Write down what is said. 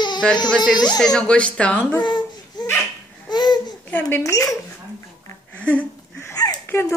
Espero que vocês estejam gostando. Quer beber? Quer?